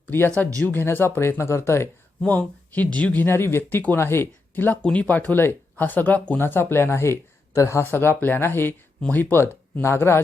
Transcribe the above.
प्रियाचा जीव घेण्याचा प्रयत्न करतोय. मग ही जीव घेणारी व्यक्ती कोण आहे? तिला कुणी पाठवलंय? हा सगळा कुणाचा प्लॅन आहे? तर हा सगळा प्लॅन आहे महिपत, नागराज.